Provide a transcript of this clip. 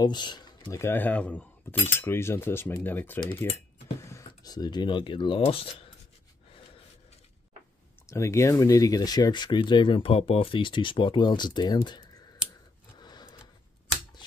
Gloves like I have, and put these screws into this magnetic tray here so they do not get lost. And again, we need to get a sharp screwdriver and pop off these two spot welds at the end.